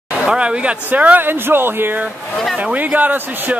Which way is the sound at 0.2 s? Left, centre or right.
Centre.